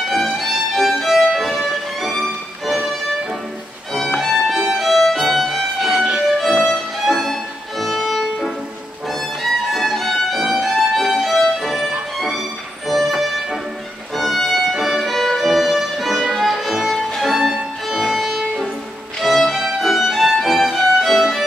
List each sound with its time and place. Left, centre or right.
0.1 s violin: centre
4.2 s violin: centre
5.3 s music: centre
5.9 s music: right
6.3 s violin: centre
12.2 s music: centre
14.1 s violin: centre
19.2 s music: centre